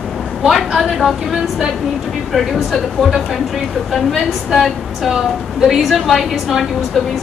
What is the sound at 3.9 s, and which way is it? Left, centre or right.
A woman's voice, centre.